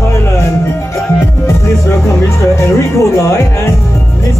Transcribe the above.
Thailand. Please welcome Mr. Enrico Lai and Miss.